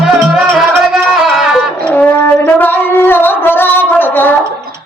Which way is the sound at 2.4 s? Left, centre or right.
Left.